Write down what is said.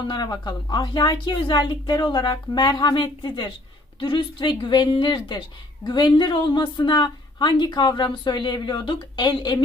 Onlara bakalım. Ahlaki özellikleri olarak merhametlidir, dürüst ve güvenilirdir. Güvenilir olmasına hangi kavramı söyleyebiliyorduk? El emin.